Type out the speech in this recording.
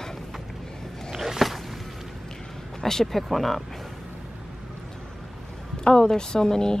I should pick one up. Oh, there's so many.